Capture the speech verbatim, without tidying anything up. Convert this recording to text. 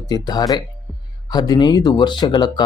ದ್ದಾರೆ. ಹದಿನೈದು ವರ್ಷಗಳ.